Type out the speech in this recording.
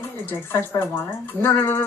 Your dick sucked by a wanted? No.